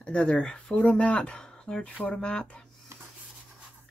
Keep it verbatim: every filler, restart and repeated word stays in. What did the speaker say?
Another photo mat, large photo mat.